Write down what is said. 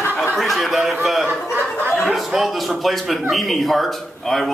I appreciate that. If you just hold this replacement Mimi heart, I will.